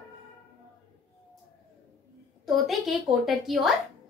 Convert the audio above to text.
तोते के कोटर की ओर।